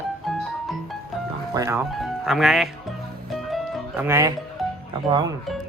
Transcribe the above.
ลองไปเอาทำไง ทำไงครับผม